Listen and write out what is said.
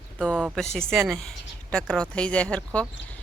તો પછી છે ને ટકરો થઈ જાય હરખો.